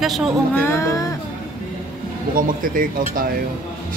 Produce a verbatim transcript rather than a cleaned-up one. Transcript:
Gosh, oo nga. Mukhang magte-take out tayo.